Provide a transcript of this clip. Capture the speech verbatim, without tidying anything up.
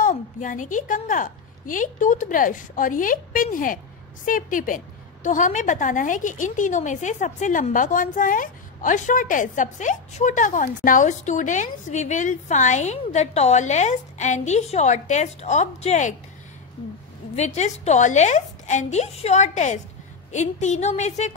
यानी कि कंघा, ये एक टूथब्रश और ये एक पिन है, सेफ्टी पिन। तो हमें बताना है कि इन तीनों में से सबसे लंबा कौन सा है और शॉर्टेस्ट सबसे छोटा कौन सा। Now students, we will find the tallest and the shortest object, which is tallest and the shortest. इन तीनों में से।